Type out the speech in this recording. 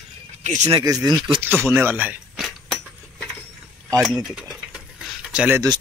किसी न किसी दिन कुछ तो होने वाला है। आज नहीं तो चले दोस्त।